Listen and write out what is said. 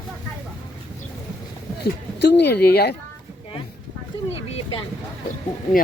ซุมนี่ดิยาย ซุมนี่บีบจ้ะ เนี่ย